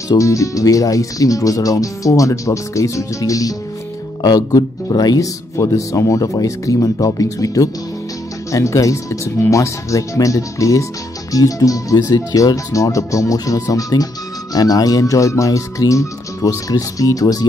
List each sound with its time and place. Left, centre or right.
0.2 s speech: left